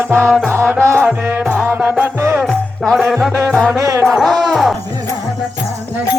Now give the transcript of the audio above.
நானே நானே நானே நானே நானே.